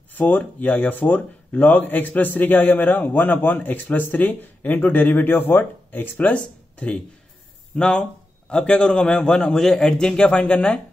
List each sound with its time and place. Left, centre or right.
0.1 s a sound: left
0.4 s speech: left
7.7 s a man's voice: left
10.2 s speech: left